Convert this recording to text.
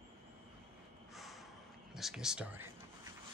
Let's get started.